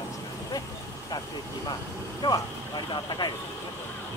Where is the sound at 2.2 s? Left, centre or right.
Left.